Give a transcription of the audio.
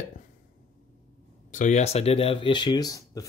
So yes, I did have issues.